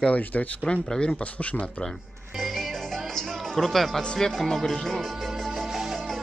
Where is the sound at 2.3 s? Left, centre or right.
Centre.